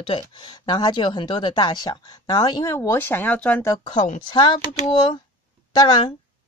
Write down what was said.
对，然后它就有很多的大小。然后因为我想要钻的孔差不多，当然。